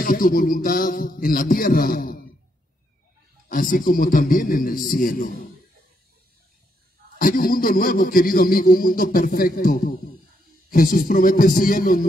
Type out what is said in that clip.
Tu voluntad en la tierra, así como también en el cielo. Hay un mundo nuevo, querido amigo, un mundo perfecto. Jesús promete cielo.